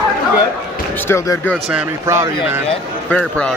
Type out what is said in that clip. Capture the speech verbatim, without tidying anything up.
You still did good, Sammy. Proud of you, man. Very proud.